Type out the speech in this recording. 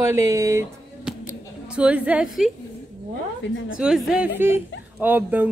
Call it Tuo Zaafi. Tuo Zaafi or.